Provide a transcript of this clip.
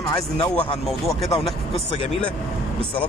عايز ننوه عن موضوع كده ونحكي قصة جميلة بالصلاة.